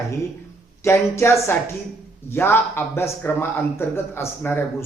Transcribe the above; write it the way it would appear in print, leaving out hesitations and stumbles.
आहे, त्यांच्यासाठी या अभ्यासक्रमाअंतर्गत असणाऱ्या गोष्टी.